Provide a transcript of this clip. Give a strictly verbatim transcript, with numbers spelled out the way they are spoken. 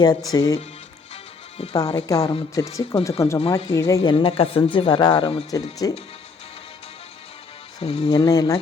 ஆச்சு. இப்போ அரைக்க ஆரம்பிச்சிருச்சு. கொஞ்சம் கொஞ்சமாக கீழே எண்ணெய் கசஞ்சு வர ஆரம்பிச்சிருச்சு. ஸோ எண்ணெயெல்லாம்.